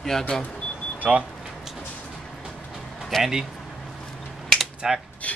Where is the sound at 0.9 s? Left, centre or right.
Right.